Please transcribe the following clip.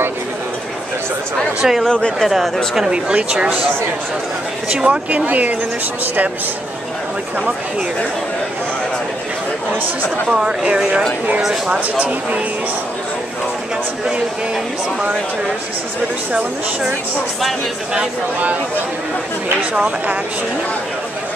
Show you a little bit that there's going to be bleachers. But you walk in here and then there's some steps. And we come up here. And this is the bar area right here with lots of TVs. They got some video games, monitors. This is where they're selling the shirts. And here's all the action.